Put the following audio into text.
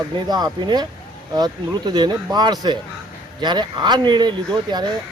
અગ્નિદાહ આપીને મૃતદેહને બાળશે. જ્યારે આ નિર્ણય લીધો ત્યારે.